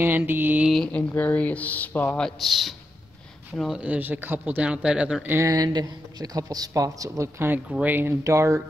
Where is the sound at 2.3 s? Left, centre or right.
Centre.